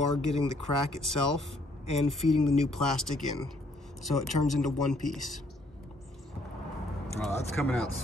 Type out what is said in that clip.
Are getting the crack itself and feeding the new plastic in, so it turns into one piece. Oh, that's coming out.